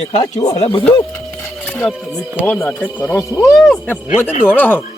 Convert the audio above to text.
દેખા છું હલે બધું. તમે તો નાટક કરો છો. એ ભૂવો તો દોડો હો.